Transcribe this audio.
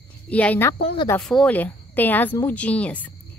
E aí na ponta da folha tem as mudinhas.